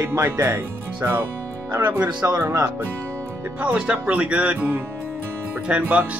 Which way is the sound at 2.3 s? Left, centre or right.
Right.